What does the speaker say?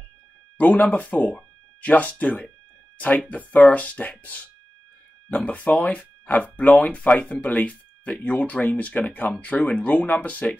Rule number 4, just do it. Take the first steps. Number 5, have blind faith and belief that your dream is going to come true. And rule number 6,